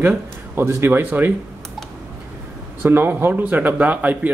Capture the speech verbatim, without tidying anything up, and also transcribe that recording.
Or this device, sorry. So now how to set up the I P.